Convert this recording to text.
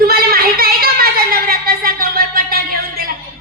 तुम्हाला माहित आहे का माझा नवरा कसा कमरपट्टा घेऊन दिला?